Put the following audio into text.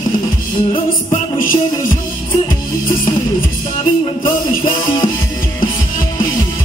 Rozpadły się wierzące ulice sny. Zostawiłem tobie świat i.